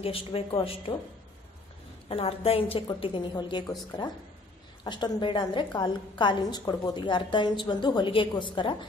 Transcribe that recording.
ಎಷ್ಟು ಬೇಕೋ ಅಷ್ಟು. ನಾನು ಅರ್ಧ ಇಂಚೆ ಕೊಟ್ಟಿದ್ದೀನಿ ಹೊಲಿಗೆಗೋಸ್ಕರ. ಅಷ್ಟೊಂದು ಬೇಡ ಅಂದರೆ ಕಾಲು ಇಂಚ್ ಕೊಡ್ಬೋದು. ಈ ಅರ್ಧ ಇಂಚ್ ಬಂದು ಹೊಲಿಗೆಗೋಸ್ಕರ.